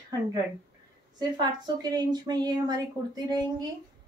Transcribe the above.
800, सिर्फ 800 की रेंज में ये हमारी कुर्ती रहेंगी।